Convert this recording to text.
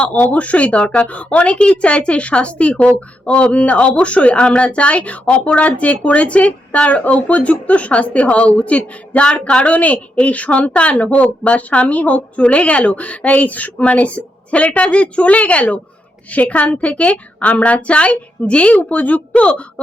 অবশ্যই দরকার। অনেকেই চাইছে শাস্তি হোক, অবশ্যই আমরা চাই অপরাধ যে করেছে তার উপযুক্ত শাস্তি হওয়া উচিত, যার কারণে এই সন্তান হোক বা স্বামী হোক চলে গেল, এই মানে ছেলেটা যে চলে গেল, সেখান থেকে আমরা চাই যে উপযুক্ত।